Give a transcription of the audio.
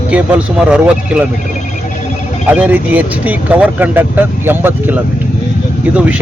Cable ಸುಮಾರು 60 kilometre. ಅದೇ ರೀತಿ HT cover conductor 80 kilometre. ಇದು ವಿಶೇಷ.